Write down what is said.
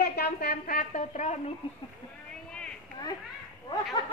ចង់តាមខាតទៅត្រោះនោះ។